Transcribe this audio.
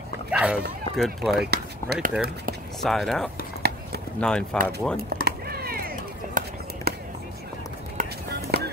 Good play right there. Side out. 9-5-1.